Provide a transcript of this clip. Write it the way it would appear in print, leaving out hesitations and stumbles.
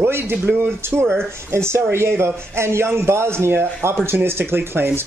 Roi de Bleu tour in Sarajevo, and Young Bosnia opportunistically claims